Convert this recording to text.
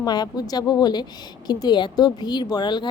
মায়াপুর যাব বলে, কিন্তু এত ভিড় বড়ালঘাট।